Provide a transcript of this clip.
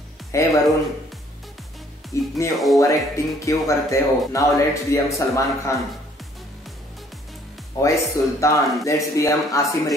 हे वरुण, इतनी over acting क्यों करते हो? Now let's DM Salman Khan. ओए सुल्तान, let's DM Asim.